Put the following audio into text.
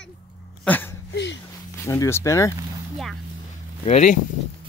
You want to do a spinner? Yeah. Ready?